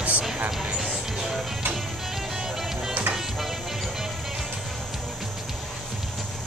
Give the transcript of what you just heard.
Happening.